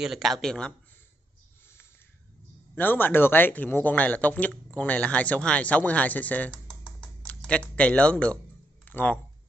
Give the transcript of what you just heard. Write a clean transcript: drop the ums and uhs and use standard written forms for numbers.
Kia là cao tiền lắm. Nếu mà được ấy thì mua con này là tốt nhất. Con này là 262 62 cc. Các cây lớn được, ngon.